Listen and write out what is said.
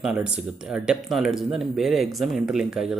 Knowledge ಸಿಗುತ್ತೆ. ಆ depth ನಾಲೆಡ್ಜಿಂದ ನಿಮ್ಮ ಬೇರೆ ಎಕ್ಸಾಮ್ ಇಂಟರ್ಲಿಂಕ್ ಆಗಿರುತ್ತೆ.